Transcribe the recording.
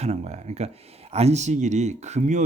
하는 거야. 그러니까 안식일이 금요.